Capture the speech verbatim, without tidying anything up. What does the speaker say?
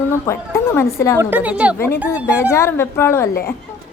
പെട്ടെന്ന് മനസ്സിലാവുന്നില്ല. ഇവനിത് ബേജാറും വെപ്രാളും അല്ലേ.